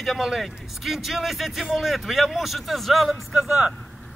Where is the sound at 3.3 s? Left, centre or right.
Centre.